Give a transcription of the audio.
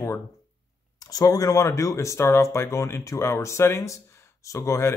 So what we're going to want to do is start off by going into our settings. So go ahead